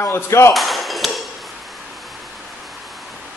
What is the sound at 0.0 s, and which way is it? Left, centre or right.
Speech, left.